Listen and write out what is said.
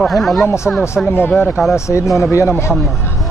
الرحيم، اللهم صل وسلم وبارك على سيدنا ونبينا محمد.